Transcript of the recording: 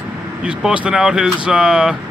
He's busting out his